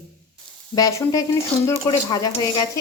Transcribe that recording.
বেসনটা এখানে সুন্দর করে ভাজা হয়ে গেছে।